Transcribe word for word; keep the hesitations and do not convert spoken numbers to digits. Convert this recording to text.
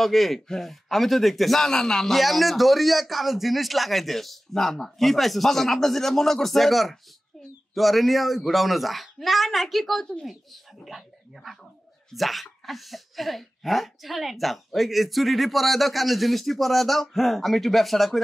লগে আমি তো দেখতেছি। না না না না, এমনি ধরিয়া কানের জিনিস লাগাই দেস। না না, কি পাইছিস বাজান? আপনি যেটা মনে করছেন কর, তোরে নিয়ে ওই গোডাউনে যা। না না, কি কও তুমি? আমি গাড়িটা নিয়ে ভাগো, যা। হ্যাঁ চলেন, যাও, ওই চুরিটি পরায় দাও, কানের জিনিসটি পরায় দাও, আমি একটু ব্যবসাটা করে।